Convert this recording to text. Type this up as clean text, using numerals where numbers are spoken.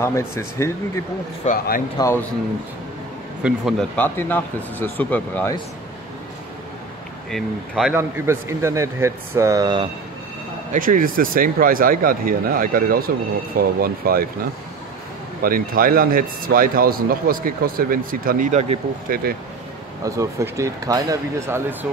Haben jetzt das Hilton gebucht für 1500 Baht die Nacht. Das ist ein super Preis. In Thailand übers Internet hätte es, actually, it's the same price I got here, ne? I got it also for 1,5, ne? But in Thailand hätte es 2000 noch was gekostet, wenn es die Tanita gebucht hätte. Also versteht keiner, wie das alles so.